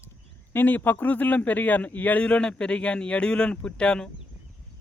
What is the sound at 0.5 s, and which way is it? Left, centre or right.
A man's voice, left.